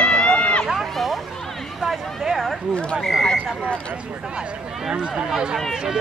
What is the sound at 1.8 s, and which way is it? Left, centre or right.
Speech, right.